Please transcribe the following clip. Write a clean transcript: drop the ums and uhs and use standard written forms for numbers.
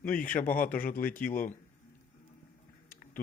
Ну, їх ще багато ж отлетіло.